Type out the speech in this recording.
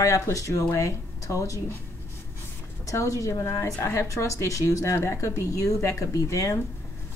I pushed you away. Told you. Told you, Geminis. I have trust issues. Now, that could be you. That could be them.